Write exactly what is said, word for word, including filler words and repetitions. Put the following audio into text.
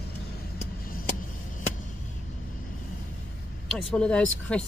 It's one of those crisp.